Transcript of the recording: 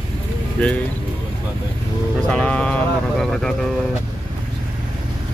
Oke. Assalamualaikum warahmatullahi wabarakatuh.